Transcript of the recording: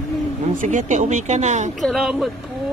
Sige, te, uwi ka na. Salamat po.